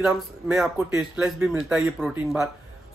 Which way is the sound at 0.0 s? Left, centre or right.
Centre.